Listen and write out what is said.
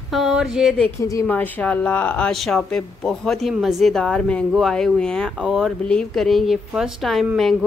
और ये देखें जी माशाल्लाह आज शॉप पे बहुत ही मज़ेदार मैंगो आए हुए हैं और बिलीव करें ये first time mango.